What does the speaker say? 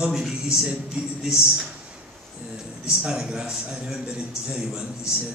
Homily, he said this paragraph, I remember it very well. He said,